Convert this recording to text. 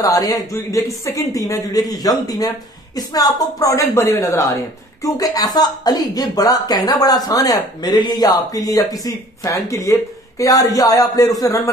आ रहे हैं, जो इंडिया की सेकंड टीम है, जो इंडिया की यंग टीम है, इसमें आपको प्रोडक्ट बने हुए नजर आ रहे हैं। क्योंकि ऐसा अली, ये बड़ा कहना बड़ा आसान है मेरे लिए या आपके लिए या किसी फैन के लिए कि यार ये आया प्लेयर, उसने रन।